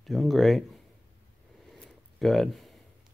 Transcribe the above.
Doing great. Good.